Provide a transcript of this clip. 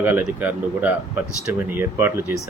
అధికారులు కూడా పటిష్టమైన ఏర్పాట్లు చేశారు.